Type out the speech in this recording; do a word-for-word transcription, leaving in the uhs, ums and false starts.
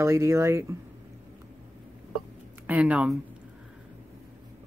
L E D light. And, um,